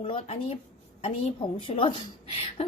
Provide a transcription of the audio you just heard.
รสอันนี้ผงชูรส